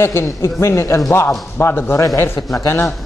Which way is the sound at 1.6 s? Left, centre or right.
Left.